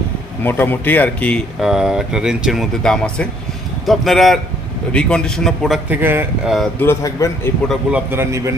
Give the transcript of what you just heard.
মোটামুটি আর কি একটা রেঞ্জের মধ্যে দাম আছে। তো আপনারা রিকন্ডিশনার প্রোডাক্ট থেকে দূরে থাকবেন, এই প্রোডাক্টগুলো আপনারা নেবেন।